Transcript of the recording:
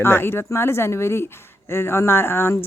24 ജനുവരി 5.